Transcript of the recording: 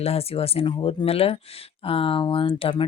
ಎಲ್ಲ ಹಸಿ ವಾಸನೆ ಹೋದ್ಮೇಲೆ ಒಂದು ಟೊಮೆಟೊ.